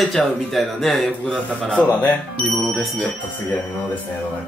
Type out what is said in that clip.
れちゃうみたいなね、予告だったから。そうだね。見ものですね。ちょっと次は見ものですね、どうなる。